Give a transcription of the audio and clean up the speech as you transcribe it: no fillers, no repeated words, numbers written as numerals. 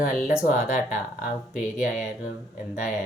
നല്ല സ്വാദാട്ടാ ആ ഉപ്പേരി ആയാലും എന്തായാലും.